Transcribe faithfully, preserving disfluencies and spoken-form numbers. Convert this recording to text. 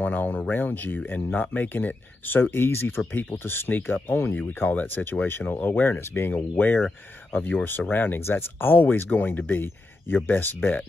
On around you and not making it so easy for people to sneak up on you. We call that situational awareness, being aware of your surroundings. That's always going to be your best bet.